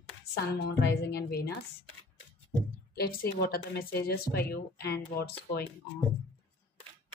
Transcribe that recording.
Sun, Moon, Rising and Venus. Let's see what are the messages for you and what's going on.